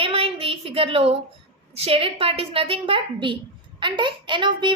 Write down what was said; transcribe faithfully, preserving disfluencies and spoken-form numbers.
ఏమైంది ఫిగర్లో? Shaded part is nothing but B. అంటే ఎన్ of B.